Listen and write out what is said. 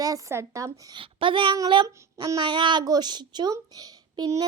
രസട്ടോ. അപ്പോൾ അത് ഞങ്ങൾ നന്നായി ആഘോഷിച്ചു. പിന്നെ.